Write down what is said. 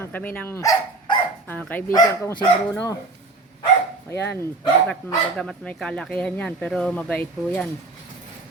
Kami ng kaibigan kong si Bruno. Ayan, bagamat may kalakihan yan, pero mabait po yan.